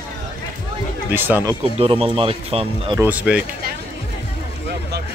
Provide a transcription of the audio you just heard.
Die staan ook op de rommelmarkt van Roosbeek.